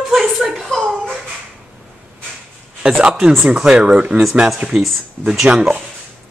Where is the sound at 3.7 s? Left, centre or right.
Right.